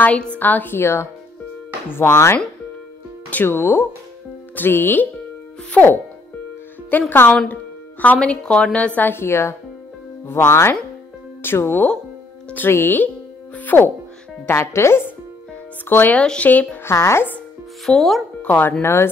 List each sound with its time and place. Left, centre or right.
0.4 s speech: left
0.7 s speech: left
3.4 s speech: left
6.9 s speech: left
8.2 s a woman's voice: centre
9.1 s speech: left
13.6 s music: left
14.4 s speech: left
16.2 s speech: centre
16.9 s speech: left
17.8 s speech: centre
18.4 s speech: left
18.8 s speech: left